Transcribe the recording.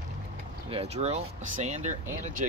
We got a drill, a sander, and a jig.